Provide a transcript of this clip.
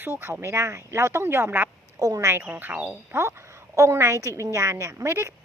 สู้เขาไม่ได้ เราต้องยอมรับองค์ในของเขา เพราะองค์ในจิตวิญญาณเนี่ยไม่ได้